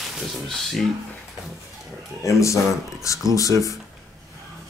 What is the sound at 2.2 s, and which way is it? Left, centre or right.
Speech, left.